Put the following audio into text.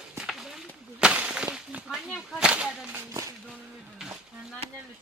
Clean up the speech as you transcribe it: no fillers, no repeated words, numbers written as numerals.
Annem kaç yerden değiştirdi onun yüzünden. Kendi annem de.